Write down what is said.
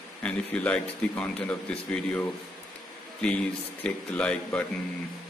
And if you liked the content of this video, please click the like button.